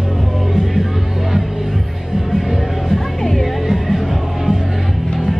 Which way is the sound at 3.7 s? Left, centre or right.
Centre.